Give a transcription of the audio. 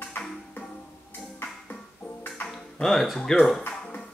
Ah, it's a girl.